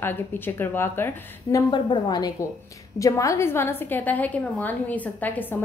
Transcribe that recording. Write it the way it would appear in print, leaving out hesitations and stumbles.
आगे पीछे करवा कर नंबर बढ़वाने को। जमाल रिजवाना से कहता है कि मैं मान ही नहीं सकता कि समर।